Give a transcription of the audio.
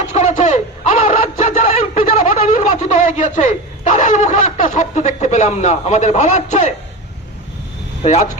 করেছে। আমার রাজ্যের যারা এমপি, যারা ভোটে নির্বাচিত হয়ে গিয়েছে, তাদের মুখে একটা শব্দ দেখতে পেলাম না। আমাদের ভাবাচ্ছে। তাই আজকে।